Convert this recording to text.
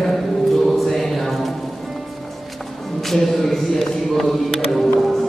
Appunto consegnano un cesto che sia simbolo di abbondanza.